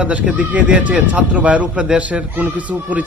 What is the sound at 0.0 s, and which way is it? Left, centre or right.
A man's voice, right.